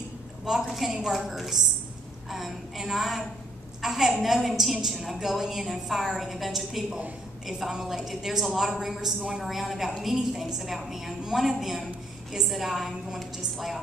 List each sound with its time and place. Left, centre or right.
0.7 s a woman's voice: centre